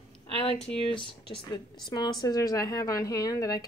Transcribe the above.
I like to use just the small scissors I have on hand that I can